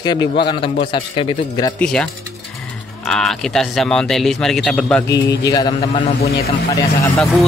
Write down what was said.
Di bawah karena tombol subscribe itu gratis ya. Kita sesama ontelis, mari kita berbagi. Jika teman-teman mempunyai tempat yang sangat bagus,